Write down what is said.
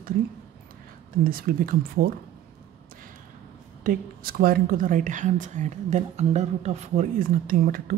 3, then this will become 4. Take square into the right hand side, then under root of 4 is nothing but 2.